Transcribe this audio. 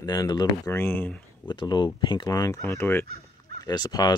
And then the little green with the little pink line going through it is a positive.